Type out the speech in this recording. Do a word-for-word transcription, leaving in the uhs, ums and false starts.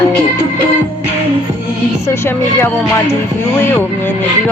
Social media ပေါ်မှာဒီ view လေးကိုမြင်နေပြီး